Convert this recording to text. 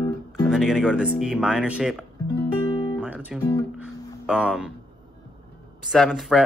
And then you're gonna go to this E minor shape. Am I out of tune? 7th fret,